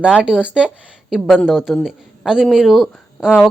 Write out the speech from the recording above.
దాటి వస్తే ఇబ్బంది అవుతుంది. అది మీరు.